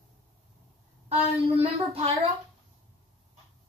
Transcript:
Remember Pyro?